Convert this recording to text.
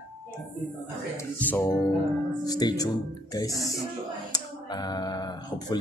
So, stay tuned, guys. Hopefully.